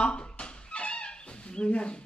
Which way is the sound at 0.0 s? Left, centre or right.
Left.